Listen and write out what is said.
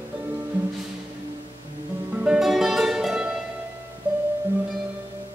(no speech)